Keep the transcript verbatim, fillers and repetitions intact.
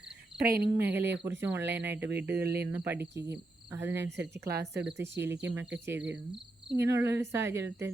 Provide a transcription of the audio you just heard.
Training മേഖലയെക്കുറിച്ച് ഓൺലൈനായിട്ട് വീടുകളിൽ നിന്ന് പഠിക്കുകയും അതിനനുസരിച്ച് ക്ലാസ് എടുത്ത് ശീലിക്കുകയും ഒക്കെ ചെയ്തിരുന്നു. ഇങ്ങനെയുള്ളൊരു സാഹചര്യത്തിൽ.